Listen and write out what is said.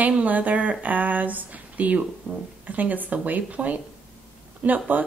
Same leather as the, I think it's the Waypoint notebook.